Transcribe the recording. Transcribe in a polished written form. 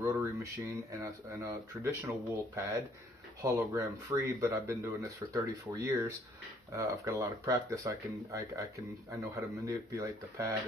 Rotary machine and a traditional wool pad, hologram free, but I've been doing this for 34 years. I've got a lot of practice. I know how to manipulate the pad.